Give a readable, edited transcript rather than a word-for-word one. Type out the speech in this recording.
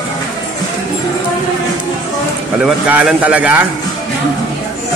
Kaliwat kanan talaga.